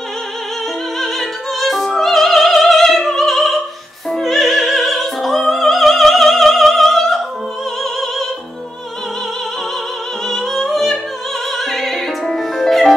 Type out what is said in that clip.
And the sorrow fills all of the night. And